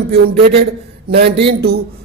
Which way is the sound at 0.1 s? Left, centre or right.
Right.